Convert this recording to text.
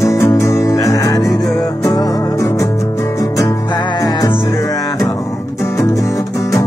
Light it up, pass it around.